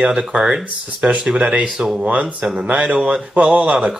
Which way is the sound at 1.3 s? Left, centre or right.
Right.